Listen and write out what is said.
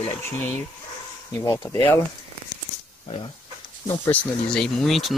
Olhadinha aí em volta dela. Olha, não personalizei muito,